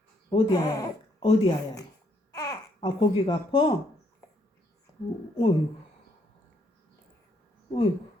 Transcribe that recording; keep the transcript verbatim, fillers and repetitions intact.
어디야, 어디야? 아, 거기가 아파? 어휴, 어휴.